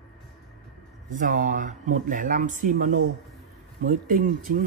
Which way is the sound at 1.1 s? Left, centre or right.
Right.